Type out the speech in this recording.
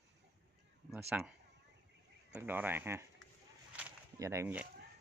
Nó săn rất rõ ràng ha. Giờ đây cũng vậy.